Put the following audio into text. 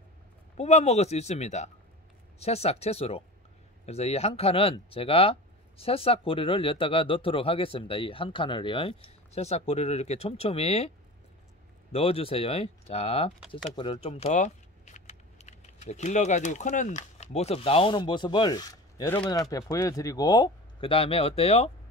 뽑아 먹을 수 있습니다. 새싹 채소로. 그래서 이 한 칸은 제가 새싹 보리를 여기다가 넣도록 하겠습니다. 이 한 칸을요. 새싹 보리를 이렇게 촘촘히 넣어주세요. 자, 새싹 보리를 좀 더 길러가지고 크는 모습, 나오는 모습을 여러분들 앞에 보여드리고, 그 다음에 어때요?